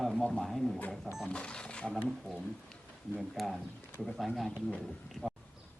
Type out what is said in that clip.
มอบหมายให้หน่วยเรือรักษาความตามลำน้ำโขงดำเนินการโดยประสานงานกับหน่วย